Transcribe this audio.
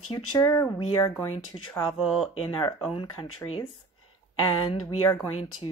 Future, we are going to travel in our own countries, and we are going to